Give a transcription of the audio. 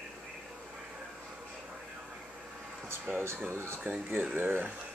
That's about as good as it's gonna get there.